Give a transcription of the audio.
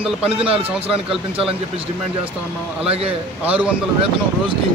పని దినాలు సంవత్సరానికి కల్పించాలని చెప్పేసి డిమాండ్ చేస్తూ ఉన్నాం. అలాగే 600 వేతనం రోజుకి.